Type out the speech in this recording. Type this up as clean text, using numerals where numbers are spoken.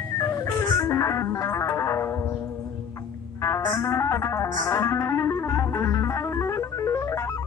(no speech)